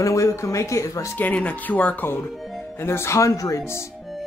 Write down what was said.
The only way we can make it is by scanning a QR code, and there's hundreds.